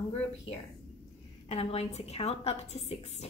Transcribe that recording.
Group here, and I'm going to count up to 16.